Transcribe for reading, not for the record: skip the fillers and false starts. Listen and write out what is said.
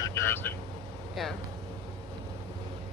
New Jersey. Yeah.